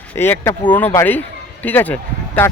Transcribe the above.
এই একটা পুরনো বাড়ি, ঠিক আছে, তার।